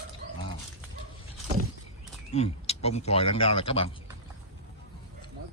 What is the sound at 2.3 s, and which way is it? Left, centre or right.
Speech, centre.